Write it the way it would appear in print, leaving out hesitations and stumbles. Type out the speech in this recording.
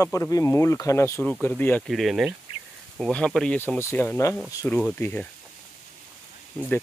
पर भी मूल खाना शुरू कर दिया कीड़े ने, वहाँ पर ये समस्या आना शुरू होती है। देख।